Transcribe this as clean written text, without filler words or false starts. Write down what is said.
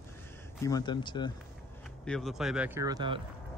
You want them to be able to play back here without